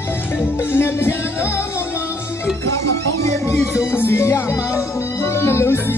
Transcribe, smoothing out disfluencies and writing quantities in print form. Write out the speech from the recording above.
နှပြတော့မဒုက္ခအပေါင်းနဲ့ပြည့်စုံစေရမှာနှလုံးစီ။